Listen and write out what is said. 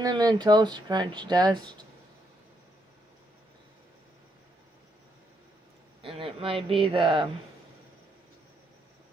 Cinnamon Toast Crunch dust. And it might be the